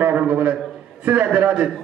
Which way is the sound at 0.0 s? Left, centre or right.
Right.